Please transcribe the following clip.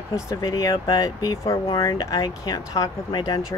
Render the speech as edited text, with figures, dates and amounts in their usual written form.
Post a video, but be forewarned, I can't talk with my denture.